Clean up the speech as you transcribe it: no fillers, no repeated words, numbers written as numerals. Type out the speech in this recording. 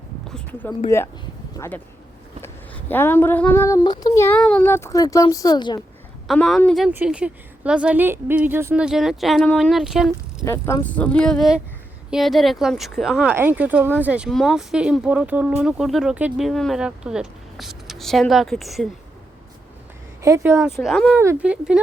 Kustum şu an böyle. Hadi. Ya ben bu reklamlardan bıktım ya. Vallahi artık reklamsız alacağım. Ama almayacağım çünkü Lazali bir videosunda Cennet Cehennem oynarken reklamsız alıyor ve yine de reklam çıkıyor. Aha, en kötü olanı seç. Mafya imparatorluğunu kurdu. Roket bilimi meraklıdır. Sen daha kötüsün. Hep yalan söyle. Ama abi.